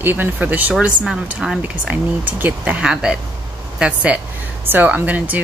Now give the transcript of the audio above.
even for the shortest amount of time, because I need to get the habit. That's it. So I'm going to do